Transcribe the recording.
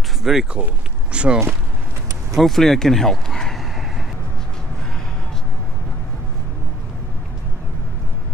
Very cold. So hopefully I can help.